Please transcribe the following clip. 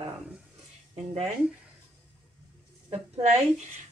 And then apply.